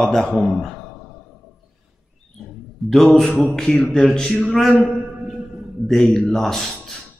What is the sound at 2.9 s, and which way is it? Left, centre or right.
A man's voice, centre.